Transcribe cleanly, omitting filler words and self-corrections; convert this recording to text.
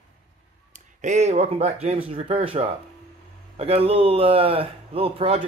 Hey, welcome back to Jameson's Repair Shop. I got a little project.